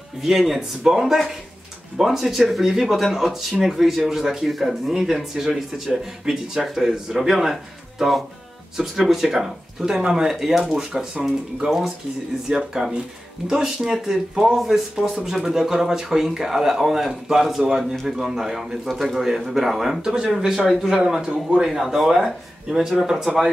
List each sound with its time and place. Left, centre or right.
0.2 s speech: centre
6.6 s speech: centre
10.5 s speech: centre
10.8 s speech: centre
21.2 s a man's voice: right
21.6 s speech: centre